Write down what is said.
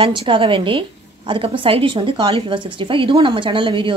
லஞ்சுக்காக வேண்டி. அதுக்கப்புறம் side dish வந்து காலிஃப்ளவர் 65. இதுவும் நம்ம சேனலில் வீடியோ.